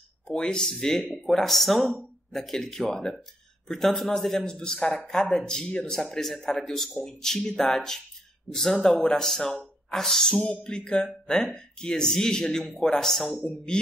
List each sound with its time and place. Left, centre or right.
0.3 s a man's voice: centre
10.3 s a man's voice: left; by 13.5 s centre